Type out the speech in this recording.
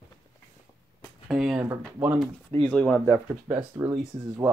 And easily one of Death Grip's best releases as well.